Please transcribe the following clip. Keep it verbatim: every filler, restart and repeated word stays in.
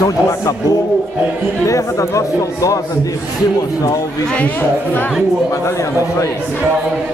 De Macabu, terra da nossa saudosa Dercy Gonçalves. Madalena, isso aí.